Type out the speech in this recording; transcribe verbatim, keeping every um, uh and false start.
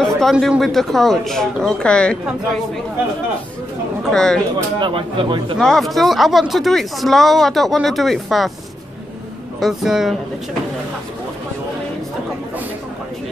Standing with the coach. Okay. Come through, sweetheart. Okay. That way, that way. No, I've still. I want to do it slow. I don't want to do it fast. 'Cause, uh, They're checking their passports by all means. They're coming from different countries.